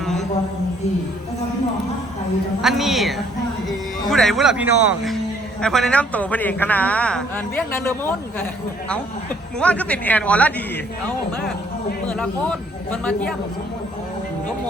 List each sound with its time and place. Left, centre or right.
0.0 s a sound: centre
2.6 s a man's voice: centre
9.6 s a man's voice: centre
12.0 s a man's voice: centre